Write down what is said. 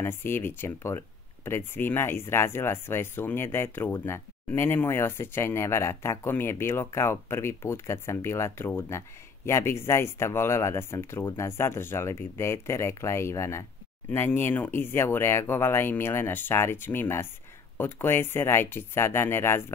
Tanasijevićem pred svima izrazila svoje sumnje da je trudna. Mene moj osjećaj ne vara, tako mi je bilo kao prvi put kad sam bila trudna. Ja bih zaista volela da sam trudna, zadržala bih dete, rekla je Ivana. Na njenu izjavu reagovala je i Milena Šarić-Mimas, od koje se Rajčić sada ne razdvaja.